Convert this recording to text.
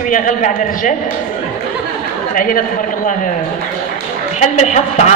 شوية غالبه على الرجال، العيالات تبارك الله بحال الملحة في الطعام.